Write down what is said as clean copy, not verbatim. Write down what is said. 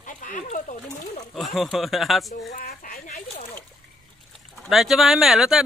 Đảy ꞌchí ꞌvái ꞌmẹ ꞌlẹo ꞌtẹ.